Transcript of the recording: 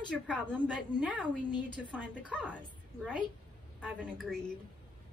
Your problem, but now we need to find the cause, right? Ivan agreed.